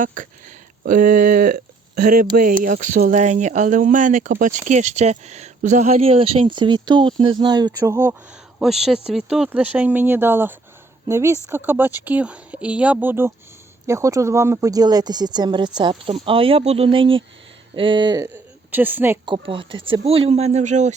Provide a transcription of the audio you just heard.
Як гриби, як солені, але у мене кабачки ще взагалі лишень цвітуть, не знаю чого. Ось ще цвітуть, лишень мені дала невістка кабачків, і я хочу з вами поділитися цим рецептом. А я буду нині чесник копати. Цибулю в мене вже ось.